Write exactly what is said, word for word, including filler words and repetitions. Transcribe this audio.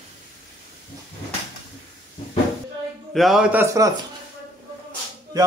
Ia uitați, frați! Ia.